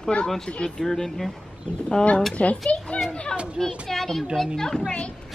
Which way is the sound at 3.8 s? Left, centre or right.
Centre.